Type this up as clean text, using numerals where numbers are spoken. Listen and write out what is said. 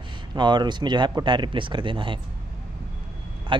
और उसमें जो है आपको टायर रिप्लेस कर देना है।